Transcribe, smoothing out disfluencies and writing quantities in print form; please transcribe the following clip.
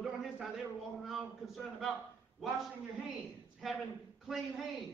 During his time, they were walking around concerned about washing your hands, having clean hands.